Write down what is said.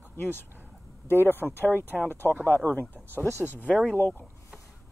Use data from Tarrytown to talk about Irvington. So this is very local.